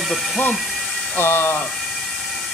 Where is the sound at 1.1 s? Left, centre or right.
Left.